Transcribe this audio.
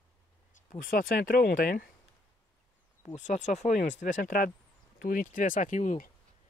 Por sorte só entrou um, tá vendo? Por sorte só foi um. Se tivesse entrado tudo que tivesse aqui o.